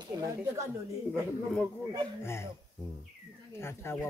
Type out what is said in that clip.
Tata wa.